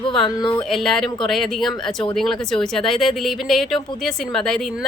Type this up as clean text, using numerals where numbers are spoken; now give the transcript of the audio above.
വന്നു, എല്ലാവരും കുറേയധികം ചോദ്യങ്ങളൊക്കെ ചോദിച്ചു. അതായത് ദിലീപിന്റെ ഏറ്റവും പുതിയ സിനിമ, അതായത്.